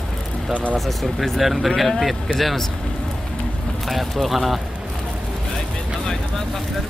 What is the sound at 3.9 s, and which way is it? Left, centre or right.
Speech, centre.